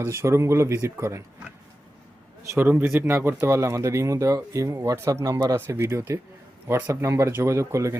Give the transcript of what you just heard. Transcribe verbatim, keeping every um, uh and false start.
আমাদের শোরুমগুলো ভিজিট করেন। Showroom visit না করতে পারলে আমাদের ইমো দেওয়া, imo WhatsApp number আছে ভিডিওতে, হোয়াটসঅ্যাপ নাম্বারে যোগাযোগ করলে।